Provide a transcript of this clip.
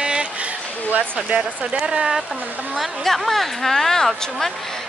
Buat saudara-saudara, teman-teman, nggak mahal, cuman